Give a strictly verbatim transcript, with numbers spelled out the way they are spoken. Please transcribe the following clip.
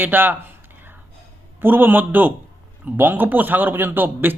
এটা পূর্ব মধ্য বঙ্গোপসাগর পর্যন্ত।